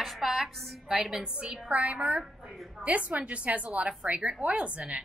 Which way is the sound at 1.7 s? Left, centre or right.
Right.